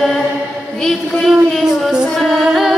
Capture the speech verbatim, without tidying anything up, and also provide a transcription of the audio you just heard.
Відкрий Ісусе.